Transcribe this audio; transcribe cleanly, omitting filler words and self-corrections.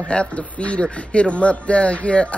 Have to feed her. Hit 'em up down here.